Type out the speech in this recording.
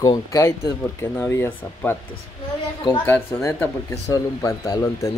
Con caites porque no había zapatos. No había zapatos. Con calzoneta porque solo un pantalón tenía.